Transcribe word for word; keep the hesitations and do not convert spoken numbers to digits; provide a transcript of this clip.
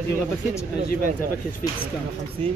يبغى package، أجيب انت package فيه discount. خمسين.